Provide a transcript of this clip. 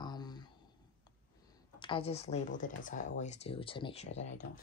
I just labeled it as I always do to make sure that I don't